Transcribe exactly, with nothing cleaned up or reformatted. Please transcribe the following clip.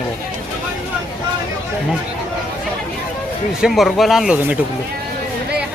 मग शंभर रुपयाला आणलं होतं मी टुकलं.